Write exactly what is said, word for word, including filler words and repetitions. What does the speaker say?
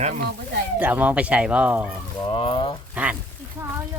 มองไปใส่ จะมองไปใช่บ่ บ่ นั่น